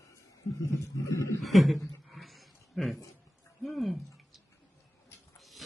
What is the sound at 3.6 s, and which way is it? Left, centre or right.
Speech, centre.